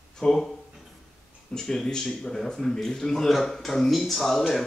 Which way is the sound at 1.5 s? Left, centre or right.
Centre.